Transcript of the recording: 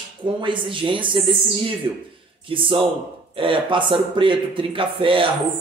Com a exigência desse nível, que são pássaro preto, trinca-ferro.